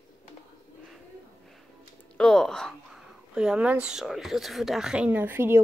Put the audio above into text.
Oh. Oh ja, mensen, sorry dat er vandaag geen video.